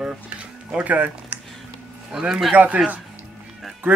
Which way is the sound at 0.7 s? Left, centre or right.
Right.